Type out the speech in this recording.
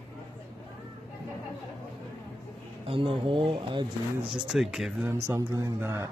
And the whole idea is just to give them something that